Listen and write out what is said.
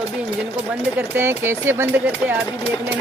अभी इंजन को बंद करते हैं, कैसे बंद करते हैं आप भी देख लेना।